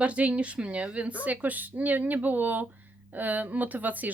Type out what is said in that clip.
Bardziej niż mnie, więc jakoś nie było motywacji.